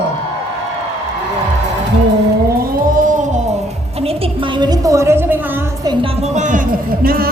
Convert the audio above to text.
โอ้โหอันนี้ติดไมค์ไว้ที่ตัวด้วยใช่ไหมคะ เสียงดังมากๆนะคะ